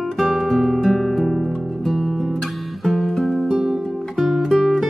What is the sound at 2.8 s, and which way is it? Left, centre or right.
Music, centre.